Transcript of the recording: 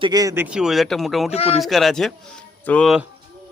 থেকে দেখছি ওয়েদারটা মোটামুটি পরিষ্কার আছে। তো।